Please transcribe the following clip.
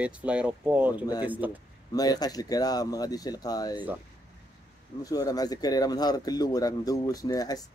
في l'aéroport ولا كيصدق. ما يلقاش الكرا، ما غاديش يلقى. صح. المشورة مع زكريا راه من نهارك الأول راك مدوش ناعس.